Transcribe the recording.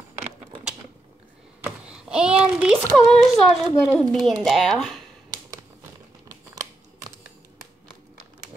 And these colors are just going to be in there.